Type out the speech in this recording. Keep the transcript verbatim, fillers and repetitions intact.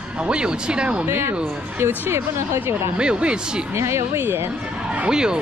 啊，我有气，但是我没有。有气也不能喝酒的。我没有胃气。你还有胃炎。我有。